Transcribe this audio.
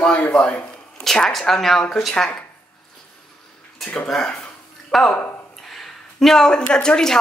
Mind if I checked? Oh no, go check. Take a bath. Oh. No, the dirty towel.